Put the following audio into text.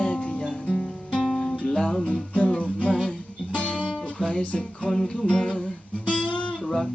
ขยะ แล้วมันตลกไหม ว่าใครสักคนเข้ามา รัก